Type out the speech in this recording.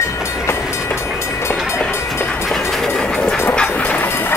(no speech)